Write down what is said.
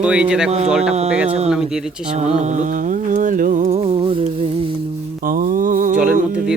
তো এই যে দেখো জলটা ফুটে গেছে, এখন আমি দিয়ে দিচ্ছি সামান্য হলুদ। জলের মধ্যে দিয়ে।